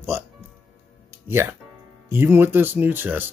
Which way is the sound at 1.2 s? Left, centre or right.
Centre.